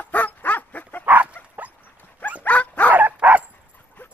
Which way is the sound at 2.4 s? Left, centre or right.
Left.